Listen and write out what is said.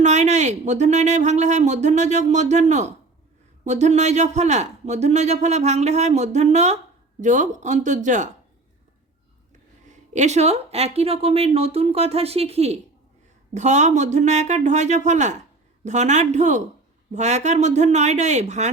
নয় নয়, মধ্য নয় নয় ভাঙলে হয় মধ্যাহ্ন যোগ মধ্যাহ্ন, মধ্যাহ্নয় জফলা, মধ্যাহ্ন জফলা ভাঙলে হয় মধ্যাহ্ন যোগ অন্তর্য। এসো একই রকমের নতুন কথা শিখি। ধ মধ্যাহ্ন একার ঢয় জফলা ধনাঢ্য, ভয়াকার মধ্যাহ্ন নয় ডয়ে।